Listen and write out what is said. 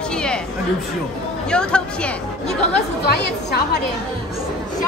皮。还牛皮哦。牛头皮。你哥哥是专业吃虾滑的。